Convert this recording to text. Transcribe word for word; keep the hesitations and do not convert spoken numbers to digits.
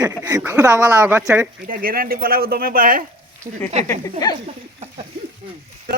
কথা বলা গছ ছাড়ি। এটা গ্যারান্টি পালাবো দমে পায়।